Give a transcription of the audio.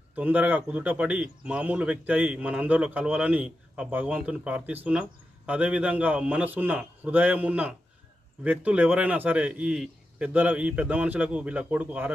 తొందరగా కుదుటపడి మామూలు వ్యక్తి అయి మనందరిలో కలవాలని ఆ భగవంతుని ప్రార్థిస్తున్నా. అదేవిధంగా మనసున్న హృదయం ఉన్న వ్యక్తులు ఎవరైనా సరే ఈ పెద్ద మనుషులకు వీళ్ళ కొడుకు.